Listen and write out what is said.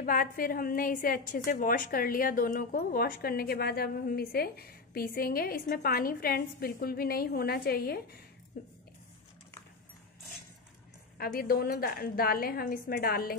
बाद फिर हमने इसे अच्छे से वॉश कर लिया दोनों को। वॉश करने के बाद अब हम इसे पीसेंगे। इसमें पानी फ्रेंड्स बिल्कुल भी नहीं होना चाहिए। अब ये दोनों दालें हम इसमें डाल लेंगे।